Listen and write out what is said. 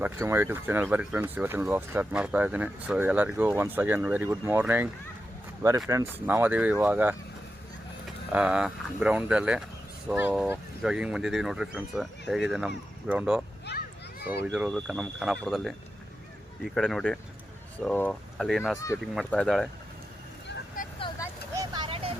Back to my YouTube channel. ಬರ್ರಿ friends, ಇವತ್ತಿನ vlog start ಮಾಡ್ತಾ ಇದ್ದೀನಿ. ಸೊ ಎಲ್ಲರಿಗೂ once again very good morning. ಬರ್ರಿ ಫ್ರೆಂಡ್ಸ್, ನಾವು ಅದೀವಿ ಇವಾಗ ಗ್ರೌಂಡಲ್ಲಿ. ಸೊ ಜಾಗಿಂಗ್ ಬಂದಿದ್ದೀವಿ ನೋಡ್ರಿ ಫ್ರೆಂಡ್ಸ್, ಹೇಗಿದೆ ನಮ್ಮ ಗ್ರೌಂಡು. ಸೊ ಇದಿರೋದು ನಮ್ಮ ಖಾನಾಪುರದಲ್ಲಿ. ಈ ಕಡೆ ನೋಡಿ, ಸೊ ಅಲ್ಲಿ ಏನೋ ಸ್ಕೇಟಿಂಗ್ ಮಾಡ್ತಾ ಇದ್ದಾಳೆ.